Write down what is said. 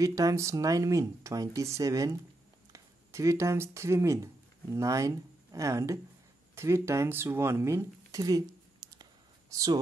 3 times 9 mean 27, 3 times 3 mean 9, and 3 times 1 mean 3. So